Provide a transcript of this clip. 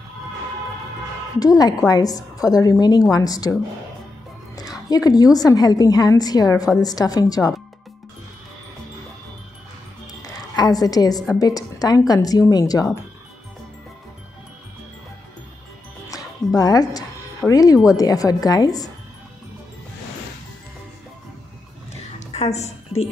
Do likewise for the remaining ones too. You could use some helping hands here for this stuffing job, as it is a bit time-consuming job. But really worth the effort, guys. As the